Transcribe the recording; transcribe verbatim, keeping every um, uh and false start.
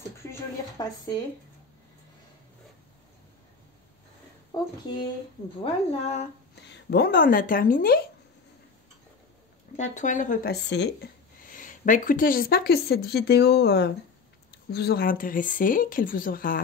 C'est plus joli repassé. Ok, voilà. Bon, ben on a terminé. La toile repassée. Bah écoutez, j'espère que cette vidéo euh, vous aura intéressé, qu'elle vous aura